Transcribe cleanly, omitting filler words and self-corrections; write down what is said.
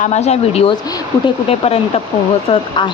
माझ्या व्हिडिओज कुठे कुठेपर्यंत पोहोचत आहे.